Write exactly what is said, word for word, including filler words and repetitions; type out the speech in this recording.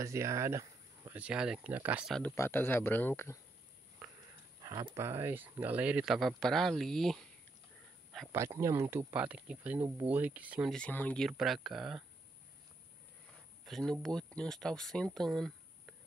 Rapaziada, rapaziada, aqui na caçada do pato asa branca. Rapaz, galera, ele tava pra ali. Rapaz, tinha muito pato aqui fazendo bordo aqui em cima desse mangueiro pra cá. Fazendo bordo, tinha uns estavam sentando.